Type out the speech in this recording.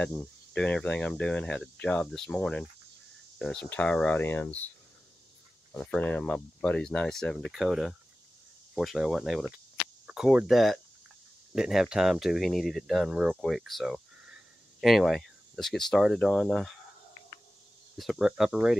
And doing everything I'm doing. Had a job this morning doing some tie rod ends on the front end of my buddy's 97 Dakota. Fortunately, I wasn't able to record that. Didn't have time to. He needed it done real quick. So anyway, let's get started on this upper radiator.